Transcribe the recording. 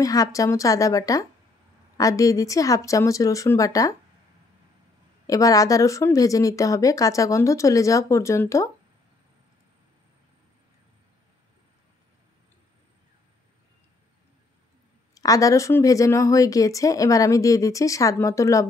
Half চামচ আদা বাটা আর দিয়ে দিচ্ছি হাফ চামচ রসুন বাটা। এবার আদা রসুন ভেজে নিতে হবে কাঁচা গন্ধ চলে যাওয়া পর্যন্ত। আদা রসুন ভেজে নেওয়া হয়ে গিয়েছে। এবার আমি দিয়ে দিচ্ছি স্বাদ মতো লবণ।